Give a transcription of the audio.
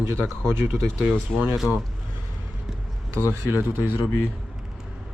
Będzie tak chodził tutaj w tej osłonie, to za chwilę tutaj zrobi.